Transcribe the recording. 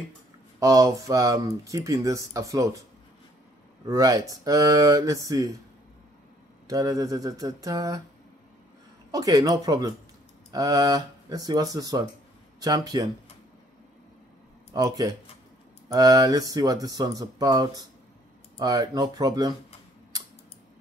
Of keeping this afloat. Right. Let's see. Da, da, da, da, da, da, da. Okay, no problem. Let's see, what's this one? Champion. Okay. Let's see what this one's about. All right, no problem.